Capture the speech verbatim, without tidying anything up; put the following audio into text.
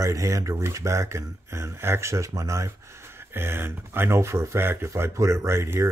Right hand to reach back and, and access my knife. And I know for a fact if I put it right here,